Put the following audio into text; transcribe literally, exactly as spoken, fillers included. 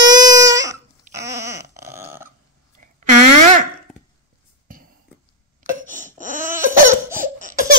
À.